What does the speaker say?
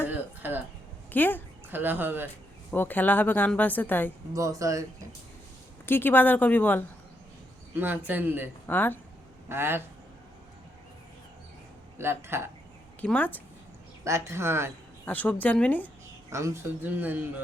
খেলা। কি? খেলা হবে। ও খেলা হবে, গান বাজছে তাই। বসা। কি কি বাজার করবি বল? মাছ আনবে। আর? আর লাঠা। কি মাছ? লাঠা মাছ। আর সবজি আনবি নি? আমি সবজি আনবো।